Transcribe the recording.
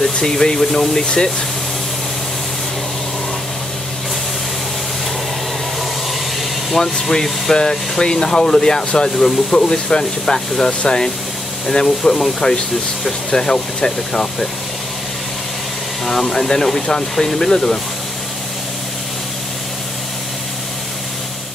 The TV would normally sit. Once we've cleaned the whole of the outside of the room, we'll put all this furniture back, as I was saying, and then we'll put them on coasters just to help protect the carpet. And then it'll be time to clean the middle of the room.